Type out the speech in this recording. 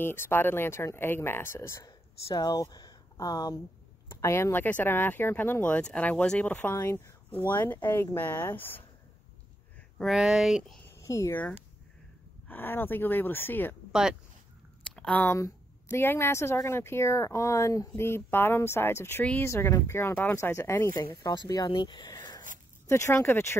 Spotted lantern egg masses. So I am, like I said, I'm out here in Penllyn Woods, and I was able to find one egg mass right here. I don't think you'll be able to see it, but the egg masses are going to appear on the bottom sides of trees. They're going to appear on the bottom sides of anything. It could also be on the trunk of a tree.